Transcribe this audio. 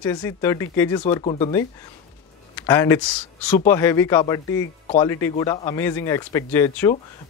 వచ్చేసి 30 kgs వరకు ఉంటుంది. And it's super heavy కాబట్టి క్వాలిటీ కూడా అమేజింగ్గా ఎక్స్పెక్ట్ చేయొచ్చు.